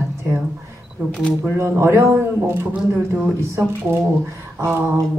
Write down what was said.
같아요. 그리고 물론 어려운 뭐 부분들도 있었고.